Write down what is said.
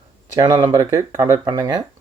Channel நம்பருக்கு contact பண்ணுங்கள்.